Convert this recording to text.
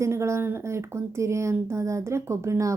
ದಿನಗಳ ಇಟ್ಕೊತೀರಿ ಅನ್ನೋದಾದರೆ ಕೊಬ್ಬರಿನ.